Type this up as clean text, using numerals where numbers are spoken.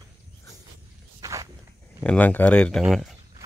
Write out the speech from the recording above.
எல்லாம் கார் ஏறிட்டாங்க.